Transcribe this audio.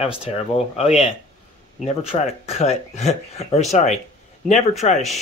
That was terrible. Oh yeah, never try to cut, or sorry, never try to